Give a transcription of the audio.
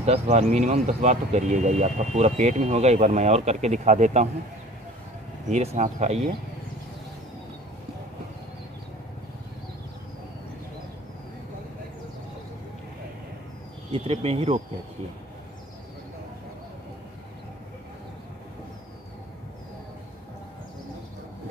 10 बार, minimum 10 बार तो करिएगा, ये आपका पूरा पेट में होगा। एक बार मैं और करके दिखा देता हूँ। धीरे से हाथ उठाइए। इतने में ही रोक के रखिए।